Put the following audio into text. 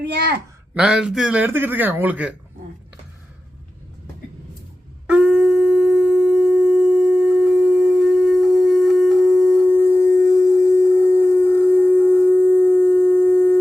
நான் எடுத்து இதில் எடுத்துக்கிட்டு இருக்கேன் உங்களுக்கு.